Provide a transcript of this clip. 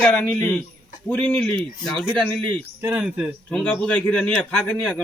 নিলি, পুরি নিলি, ঝালপিঠা নিলি। কেন নিছে? ঠোঙ্গা বুঝাই কিরা নিয়ে ফাঁকে নিয়ে।